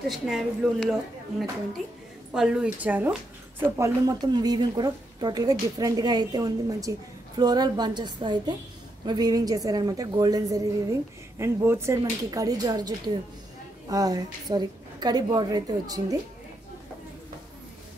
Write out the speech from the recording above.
Navy బ్లూలో ఉన్నటువంటి పళ్ళు ఇచ్చారు. సో పళ్ళు మొత్తం వీవింగ్ కూడా టోటల్గా డిఫరెంట్గా అయితే ఉంది. మంచి ఫ్లోరల్ బంచెస్తో అయితే వీవింగ్ చేశారనమాట. Golden zari weaving and both side మనకి కడి georgette, sorry, కడి బార్డర్ అయితే వచ్చింది.